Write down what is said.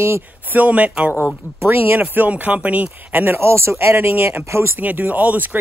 Film it or bringing in a film company and then also editing it and posting it, doing all this great